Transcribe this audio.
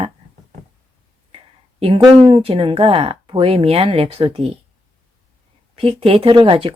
인공지능과 보헤미안 랩소디. 빅데이터를 가지고.